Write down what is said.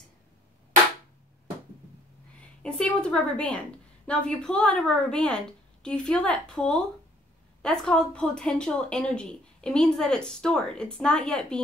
And same with the rubber band. Now if you pull on a rubber band, do you feel that pull? That's called potential energy. It means that it's stored. It's not yet being